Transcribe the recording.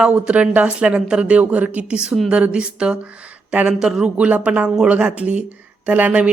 उतरंड असल्यानंतर देवघर किती सुंदर दिसतं. त्यानंतर रुगूला पण आंघोळ घातली, त्याला नवीन.